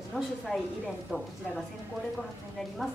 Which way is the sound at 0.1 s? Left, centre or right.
Centre.